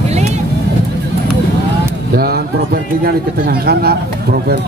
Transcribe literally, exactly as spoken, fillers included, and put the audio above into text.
Dan propertinya diketengahkan, properti.